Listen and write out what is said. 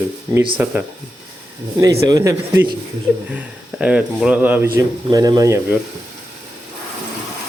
Mirsata. Neyse, önemli değil. Evet, Murat abicim menemen yapıyor.